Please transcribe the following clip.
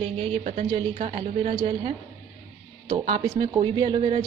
लेंगे ये पतंजलि का aloe vera gel है, तो आप इसमें कोई भी एलोवेरा।